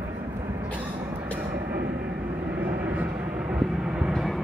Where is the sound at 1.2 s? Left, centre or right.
Right.